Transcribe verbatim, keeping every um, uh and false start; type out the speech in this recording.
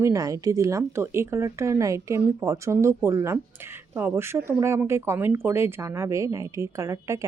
আমি নাইটি দিলাম। তো এই কালারটা নাইটি আমি পছন্দ করলাম। তো অবশ্যই তোমরা আমাকে কমেন্ট করে জানাবে নাইটির কালারটা।